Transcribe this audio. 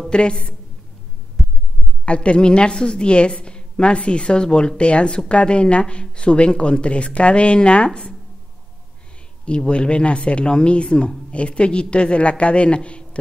3. Al terminar sus 10 macizos, voltean su cadena, suben con 3 cadenas y vuelven a hacer lo mismo. Este hoyito es de la cadena.